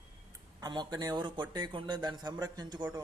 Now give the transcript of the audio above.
ఆ మొక్కని ఎవరు కొట్టేయకుండా దాన్ని సంరక్షించుకోవటం.